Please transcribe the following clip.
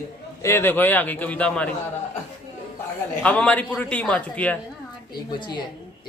ये देखो, ये आ गई कविता हमारी। अब हमारी पूरी टीम आ चुकी है। एक बची है।